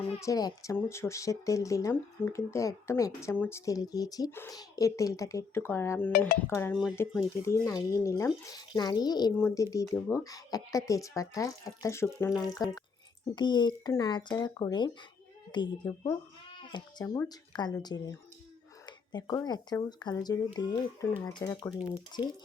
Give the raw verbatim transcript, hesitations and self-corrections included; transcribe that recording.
চামচের এক চামচ সর্ষের তেল দিলাম। আমি কিন্তু একদম এক চামচ তেল দিয়েছি। এই তেলটাকে একটু কড়া কড়ার মধ্যে খুন্তি দিয়ে নাড়িয়ে নিলাম। নাড়িয়ে এর মধ্যে দিয়ে দেবো একটা তেজপাতা, একটা শুকনো লঙ্কা দিয়ে একটু নাড়াচাড়া করে দিয়ে দেবো এক চামচ কালো জিরে। দেখো, এক চামচ কালো জিরে দিয়ে একটু নাড়াচাড়া করে নিচ্ছি।